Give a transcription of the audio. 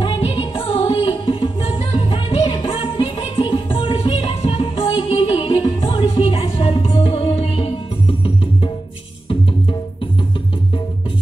ধানের খই, নতুন ধানের ভাত রেঁধেছি, পড়শিরা সব কই গেলি রে, পড়শিরা সব কই।